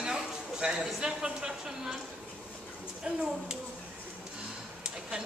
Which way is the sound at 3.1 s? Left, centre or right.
Centre.